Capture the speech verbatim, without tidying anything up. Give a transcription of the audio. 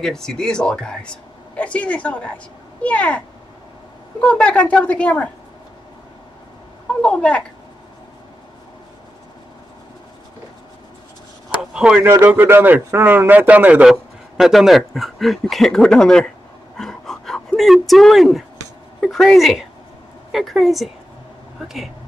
Get to see these little guys. I see these little guys. Yeah. I'm going back on top of the camera. I'm going back. Oh wait, no, don't go down there. No, no, no, not down there though. Not down there. You can't go down there. What are you doing? You're crazy. You're crazy. Okay.